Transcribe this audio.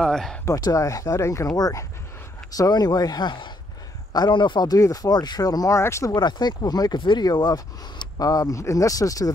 But that ain't gonna work. So anyway, I don't know if I'll do the Florida Trail tomorrow. Actually, what I think we'll make a video of, and this is to the